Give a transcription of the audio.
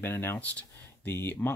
Been announced. The